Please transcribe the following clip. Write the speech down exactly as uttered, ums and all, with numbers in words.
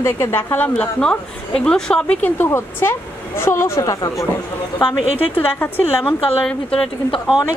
দেখে দেখালাম লখনৌ, এগুলো সবই কিন্তু হচ্ছে ষোলোশো টাকা করে। তো আমি এটা একটু দেখাচ্ছি লেমন কালারের ভিতরে, এটা কিন্তু অনেক।